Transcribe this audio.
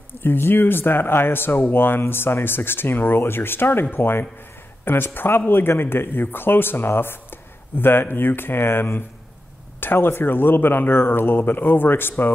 You use that ISO 1 Sunny 16 rule as your starting point, and it's probably going to get you close enough that you can tell if you're a little bit under or a little bit overexposed.